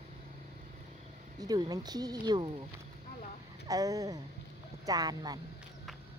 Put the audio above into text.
อีดุยมันขี้อยู่ เออ จานมัน